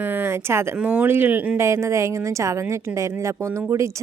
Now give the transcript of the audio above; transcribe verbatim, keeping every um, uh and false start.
ചത മുകളിൽ ഉണ്ടായിരുന്ന തേങ്ങയൊന്നും ചതഞ്ഞിട്ടുണ്ടായിരുന്നില്ല. അപ്പോൾ ഒന്നും കൂടി.